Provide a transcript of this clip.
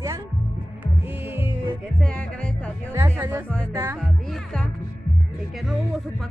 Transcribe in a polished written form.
Y que sea gracias a Dios, gracias a Dios pasó adelantadita y que no hubo su.